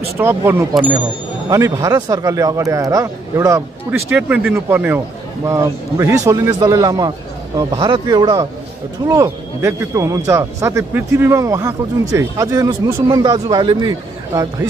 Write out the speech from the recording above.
Stop गर्नुपर्ने हो। अनि भारत सरकारले अगाडि आएर एउटा पुरै स्टेटमेन्ट दिनुपर्ने हो। हाम्रो his holiness Dalai Lama भारतको एउटा ठुलो व्यक्तित्व हुनुहुन्छ, साथै पृथ्वीमा उहाँको जुन चाहिँ आज हेर्नुहोस् मुसलमान दाजुभाइले पनि।